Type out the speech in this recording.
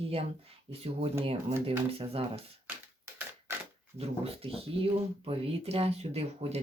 І сьогодні ми дивимося зараз другу стихію, повітря. Сюди входять.